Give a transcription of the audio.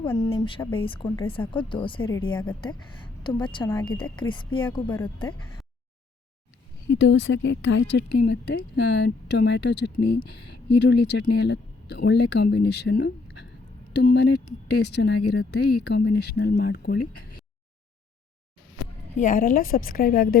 ಒಂದು ನಿಮಿಷ ಬೇಯಿಸ್ಕೊಂಡ್ರೆ ಸಾಕು, ದೋಸೆ ರೆಡಿಯಾಗುತ್ತೆ. ತುಂಬ ಚೆನ್ನಾಗಿದೆ, ಕ್ರಿಸ್ಪಿಯಾಗೂ ಬರುತ್ತೆ. ಈ ದೋಸೆಗೆ ಕಾಯಿ ಚಟ್ನಿ ಮತ್ತು ಟೊಮ್ಯಾಟೊ ಚಟ್ನಿ, ಈರುಳ್ಳಿ ಚಟ್ನಿ ಎಲ್ಲ ಒಳ್ಳೆ ಕಾಂಬಿನೇಷನ್ನು. ತುಂಬಾ ಟೇಸ್ಟ್ ಚೆನ್ನಾಗಿರುತ್ತೆ. ಈ ಕಾಂಬಿನೇಷನಲ್ಲಿ ಮಾಡ್ಕೊಳ್ಳಿ. ಯಾರೆಲ್ಲ ಸಬ್ಸ್ಕ್ರೈಬ್ ಆಗದೆ.